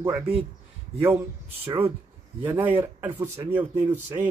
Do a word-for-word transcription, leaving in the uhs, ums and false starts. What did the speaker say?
بوعبيد يوم تسعة يناير ألف وتسعمائة واثنين وتسعين.